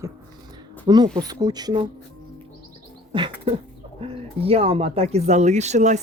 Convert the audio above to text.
Внуку скучно. Яма так і залишилась.